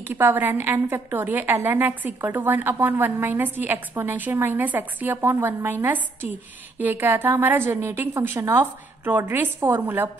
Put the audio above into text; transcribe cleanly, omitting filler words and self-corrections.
की power n n factorial ln x equal to 1 upon 1 minus t exponential minus x t upon 1 minus t। ये क्या था हमारा generating function of Rodrigues formula.